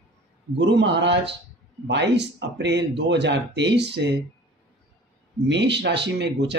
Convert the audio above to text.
गुरु महाराज 22 अप्रैल 2023 से मेष राशि में गोचर।